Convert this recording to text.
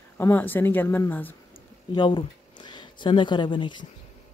Ama senin gelmen lazım. Yavrum. Sen de karabeneksin.